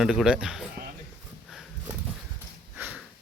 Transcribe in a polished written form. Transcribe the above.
കൂടെ.